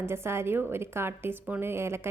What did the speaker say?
പഞ്ചസാരയും ഒരു 1/4 ടീസ്പൂണ് ഏലക്കായ.